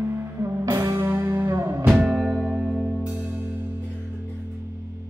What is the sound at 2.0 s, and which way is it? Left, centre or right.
Music, centre.